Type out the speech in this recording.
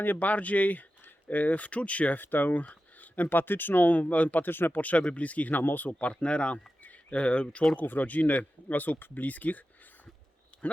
Bardziej wczuć się w tę empatyczne potrzeby bliskich nam osób, partnera, członków rodziny, osób bliskich. No.